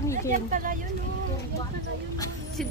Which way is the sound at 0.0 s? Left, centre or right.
Centre.